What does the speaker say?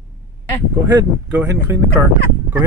Go ahead and clean the car. Go ahead.